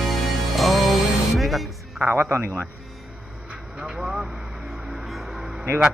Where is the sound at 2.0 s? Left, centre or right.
Right.